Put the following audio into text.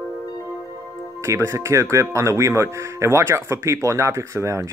Keep a secure grip on the Wiimote and watch out for people and objects around